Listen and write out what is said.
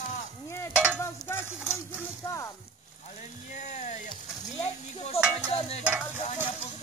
Nie, trzeba zgasić, bo idziemy tam. Ale nie, mi Gosia, Janek i Ania.